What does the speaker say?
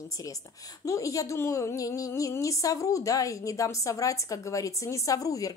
Интересно. Ну, и я думаю, не совру, да, и не дам соврать, как говорится, не совру, вернее.